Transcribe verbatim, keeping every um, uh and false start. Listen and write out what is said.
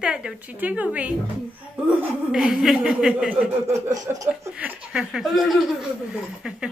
That don't you tickle me.